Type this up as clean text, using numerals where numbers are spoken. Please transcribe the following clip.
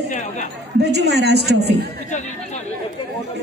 Birju Maharaj Trophy.